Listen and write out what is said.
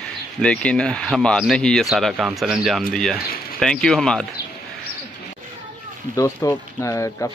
लेकिन हमाद ने ही ये सारा काम सर अंजाम दिया है। Thank you Hammad. दोस्तों, काफ़ी।